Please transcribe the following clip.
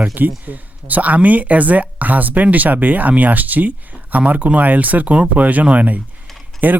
আর কি। সো আমি as a husband হিসাবে আমি আসছি, আমার কোনো আইএলটিএসের কোনো প্রয়োজন হয় নাই। এর।